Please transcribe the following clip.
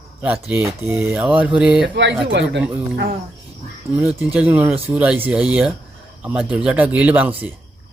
রাত্রে। তে আওয়ার পরে রাত্রে তো মানে তিন চারজন মানুষ চুর আইছে, আইয়া আমার দরজাটা গ্রিল ভাঙছে।